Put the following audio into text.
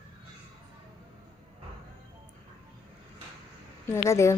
ಇವಾಗ ದೇವ್ರ.